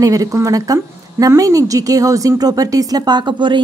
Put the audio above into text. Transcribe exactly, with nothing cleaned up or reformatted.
அனைவருக்கும் வணக்கம். நம்ம இன்னைக்கு ஜிகே ஹவுசிங் ப்ராப்பர்ட்டிஸில் பார்க்க போகிற.